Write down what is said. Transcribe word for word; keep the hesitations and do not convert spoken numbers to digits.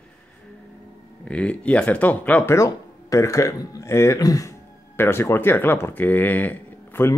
Y, y acertó, claro, pero, pero, eh, pero así cualquiera, claro, porque fue el